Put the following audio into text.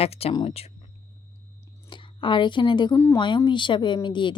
1 চামচ। আর এখানে দেখুন ময়ম হিসাবে আমি দিয়ে